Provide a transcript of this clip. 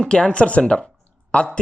Cancer centre.